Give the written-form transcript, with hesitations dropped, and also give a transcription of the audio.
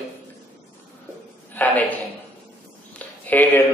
Anything. He did.